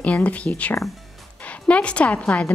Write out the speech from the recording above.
in the future. Next, I apply the